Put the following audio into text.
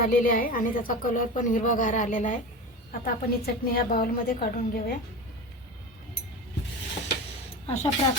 आलेली आहे आणि त्याचा कलर पण हिरवागार आलेला आहे. आता आपण ही चटणी ह्या बाउलमध्ये काढून घेऊया. अशा प्रकारे.